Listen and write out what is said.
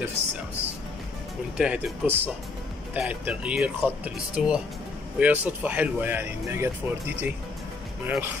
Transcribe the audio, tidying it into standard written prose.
في ال south. وانتهت القصة بتاعة تغيير خط الاستواء، وهي صدفة حلوة يعني إنها جت في ورديتي.